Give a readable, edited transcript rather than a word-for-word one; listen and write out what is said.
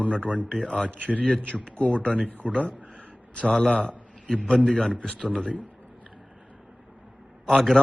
ఉన్నటువంటి ఆ చర్య చెప్పుకోవటానికి కూడా చాలా ఇబ్బందిగా అనిపిస్తున్నది. ఆ.